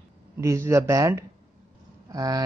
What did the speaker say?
This is a band, and